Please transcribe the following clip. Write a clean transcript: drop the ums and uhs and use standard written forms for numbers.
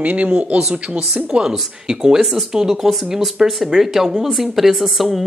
Mínimo os últimos 5 anos. E com esse estudo conseguimos perceber que algumas empresas são